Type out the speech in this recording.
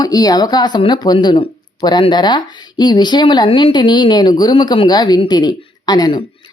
ఈ అవకాశమును పొందును. పురందర, ఈ విషయములన్నింటినీ నేను గురుముఖముగా వింటిని అనెను.